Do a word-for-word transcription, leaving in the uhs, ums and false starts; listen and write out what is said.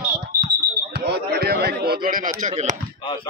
बहुत बढ़िया भाई, कोतवाड़ी ने अच्छा खेला।